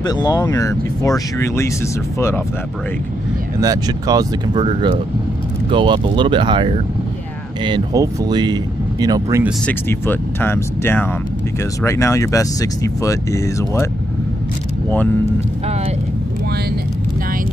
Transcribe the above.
Bit longer before she releases her foot off that brake. Yeah. And that should cause the converter to go up a little bit higher. Yeah. And hopefully, you know, bring the 60-foot times down, because right now your best 60-foot is what? 1 1.